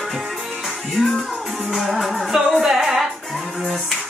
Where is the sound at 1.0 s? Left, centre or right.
Centre.